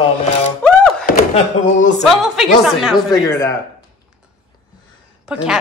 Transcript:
All now. Woo! Well, we'll see. Well, we'll figure something out. We'll figure it out. Put cat.